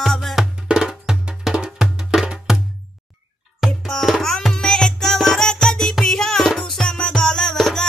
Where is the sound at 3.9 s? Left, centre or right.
Centre.